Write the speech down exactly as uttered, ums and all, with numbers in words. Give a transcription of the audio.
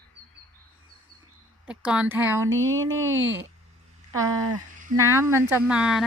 แต่ก่อนแถวนี้นี่ เอ่อน้ำมันจะมานะ